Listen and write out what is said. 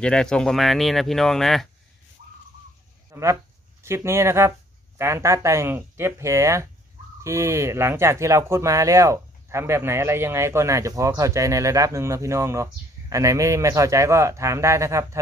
จะได้ทรงประมาณนี้นะพี่น้องนะ สำหรับคลิปนี้นะครับ การตัดแต่งเก็บแผล ที่หลังจากที่เราขุดมาแล้วทำแบบไหนอะไรยังไงก็น่าจะพอเข้าใจในระดับหนึ่งนะพี่น้องเนาะอันไหนไม่เข้าใจก็ถามได้นะครับ